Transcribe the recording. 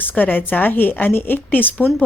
करायचा आहे आणि 1 टीस्पून.